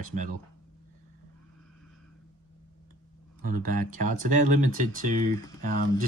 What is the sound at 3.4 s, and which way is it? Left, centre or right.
Speech, centre.